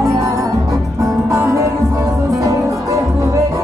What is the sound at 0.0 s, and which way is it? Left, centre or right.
Music, right.